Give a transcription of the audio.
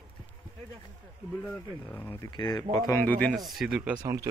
ওদিকে প্রথম দুদিন শ্রী দুর্গা সাউন্ড।